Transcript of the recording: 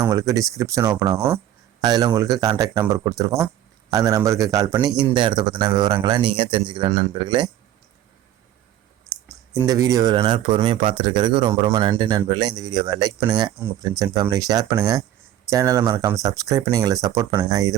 உங்களுக்கு description open ஆகும். அதில் உங்களுக்கு கான்டாக்ட் நம்பர் கொடுத்துருக்கோம். அந்த நம்பருக்கு கால் பண்ணி இந்த இடத்த பற்றின விவரங்களை நீங்கள் தெரிஞ்சுக்கலாம் நண்பர்களே. இந்த வீடியோவில் நேரம் பொறுமையாக பார்த்துருக்கிறதுக்கு ரொம்ப ரொம்ப நன்றி நண்பர்களே. இந்த வீடியோவை லைக் பண்ணுங்கள், உங்கள் ஃப்ரெண்ட்ஸ் அண்ட் ஃபேமிலிக்கு ஷேர் பண்ணுங்கள். சேனலை மறக்காமல் சப்ஸ்கிரைப் பண்ணி எங்களை சப்போர்ட் பண்ணுங்கள். இது.